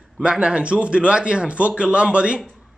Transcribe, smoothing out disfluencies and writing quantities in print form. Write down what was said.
ما إحنا هنشوف دلوقتي، هنفك اللمبة دي.